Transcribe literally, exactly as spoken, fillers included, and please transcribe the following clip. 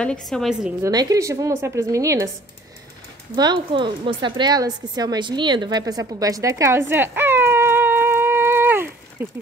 Olha que céu mais lindo, né, Christian? Vamos mostrar pras meninas? Vamos mostrar pra elas que céu mais lindo? Vai passar por baixo da calça. Ah!